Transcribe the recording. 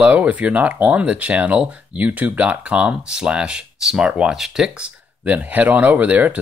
If you're not on the channel, youtube.com/smartwatchticks, then head on over there to